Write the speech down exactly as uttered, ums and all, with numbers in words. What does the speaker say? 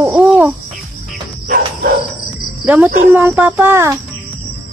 Oo. Gamutin mo ang papa.